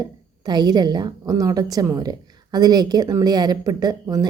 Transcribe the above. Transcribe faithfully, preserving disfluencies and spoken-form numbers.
തൈരല്ല, ഒന്ന് ഉടച്ച മോര്. അതിലേക്ക് നമ്മൾ ഈ അരപ്പിട്ട് ഒന്ന്.